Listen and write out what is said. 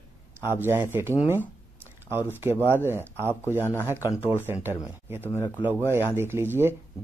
आप जाएं सेटिंग में और उसके बाद आपको जाना है कंट्रोल सेंटर में। ये तो मेरा खुला हुआ है, यहाँ देख लीजिए।